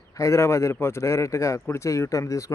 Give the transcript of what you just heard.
హైదరాబాద్ వెళ్ళిపోవచ్చు. డైరెక్ట్గా కుడిచే యూటర్న్ తీసుకుంటే.